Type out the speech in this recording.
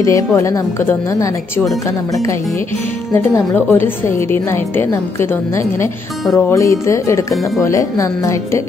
ഇതേപോലെ നമുക്കിതൊന്ന് നനച്ചു കൊടുക്കാം നമ്മുടെ കൈ. എന്നിട്ട് നമ്മൾ ഒരു സൈഡിൽ നിന്നായിട്ട് നമുക്കിതൊന്ന് ഇങ്ങനെ റോൾ ചെയ്ത് എടുക്കുന്ന പോലെ നന്നായിട്ട്.